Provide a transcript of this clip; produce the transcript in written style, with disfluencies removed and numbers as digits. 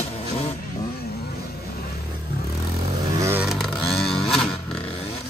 (no speech)